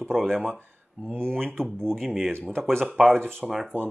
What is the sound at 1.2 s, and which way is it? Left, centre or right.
Speech, centre.